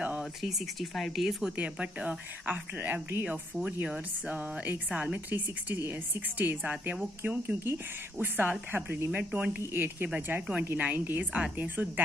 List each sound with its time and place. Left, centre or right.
0.2 s speech: centre
1.6 s a woman's voice: centre
9.2 s speech: centre